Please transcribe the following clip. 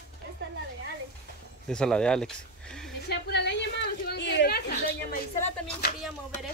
Esta es la de Alex. Esa es la de Alex. Echa pura leña, mamá, si van a Y doña Marisela también quería mover.